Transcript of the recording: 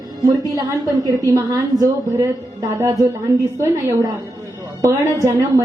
मूर्ती लहान पण कीर्ती महान. जो भरत दादा जो लहान दिसतोय ना एवढा, पण ज्यानं.